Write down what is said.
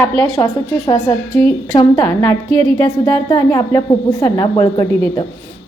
आपल्या श्वासोच्छ्वासाची क्षमता नाटकीयरित्या सुधारतं आणि आपल्या फुफ्फुसांना बळकटी देतं.